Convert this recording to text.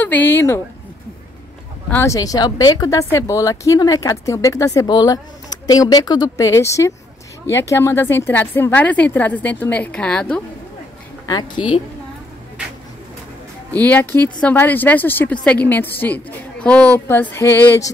Vindo. Ó, gente, é o Beco da Cebola. Aqui no mercado tem o Beco da Cebola, tem o Beco do Peixe. E aqui é uma das entradas, tem várias entradas dentro do mercado. Aqui. E aqui são vários diversos tipos de segmentos de roupas, rede.